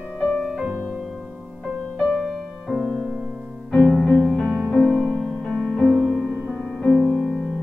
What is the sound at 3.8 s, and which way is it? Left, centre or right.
Music, centre.